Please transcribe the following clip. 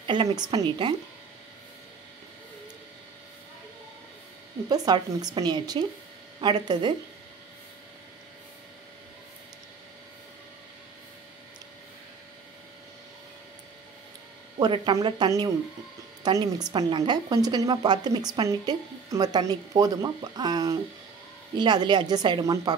எல்லாம் மிக்ஸ் பண்ணிட்டேன். இப்போ சால்ட் மிக்ஸ் பண்ணியாச்சு. அடுத்தது ஒரு டம்ளர் தண்ணி மிக்ஸ் பண்ணலாங்க. கொஞ்சம் கொஞ்சமாக பார்த்து மிக்ஸ் பண்ணிவிட்டு நம்ம தண்ணி போதுமா இல்லை அதிலே அட்ஜஸ்ட் ஆகிடுமான்னு பார்க்கணும்.